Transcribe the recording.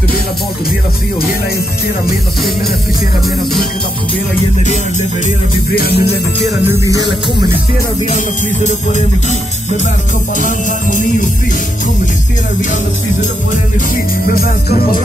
Velat valt att dela, se och hela investera medan speglar reflekterar, medan mörkret absorberar, genererar, levererar, vibrerar, nu leviterar, nu vi hela kommunicerar, vi andas, lyser upp vår energi med vänskap, balans, harmoni och frid. Kommunicerar, vi andas, lyser upp vår energi med vänskap, balans.